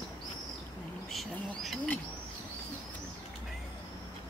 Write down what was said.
Benim pişiren okşuyor mu?